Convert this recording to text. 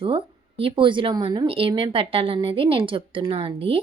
ఈ పూజలో మనం ఏమేం పెట్టాలనేది నేను చెప్తున్నా అండి.